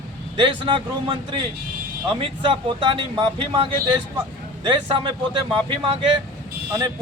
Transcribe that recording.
દેશના ગૃહમંત્રી અમિત શાહ પોતાની માફી માંગે, દેશ સામે પોતે માફી માંગે અને.